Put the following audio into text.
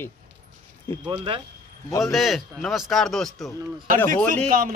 बोल दे, बोल दे। नमस्कार दोस्तों। अरे होली।